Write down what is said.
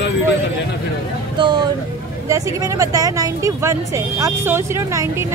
तो जैसे कि मैंने बताया 91 से, आप सोच रहे हो 99।